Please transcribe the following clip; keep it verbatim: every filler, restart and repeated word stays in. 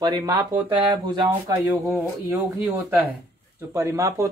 परिमाप होता है भुजाओं का योग योग ही होता है। जो परिमाप होता।